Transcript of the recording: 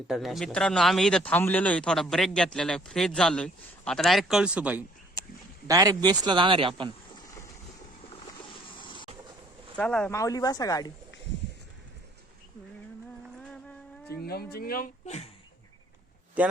मित्रांनो, आम्ही इथं थांबलेलो आहे, थोडा ब्रेक घेतलेला आहे, फ्रेश झालोय. आता डायरेक्ट कळसुबाई, डायरेक्ट बेसला जाणार आहे आपण. चला माऊली, बसा गाडी. Chewing gum chewing gum. त्या.